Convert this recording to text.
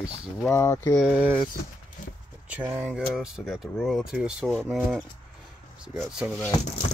Pieces of rockets, Chango, still got the royalty assortment, still got some of that.